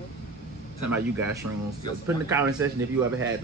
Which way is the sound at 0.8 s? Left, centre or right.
Centre.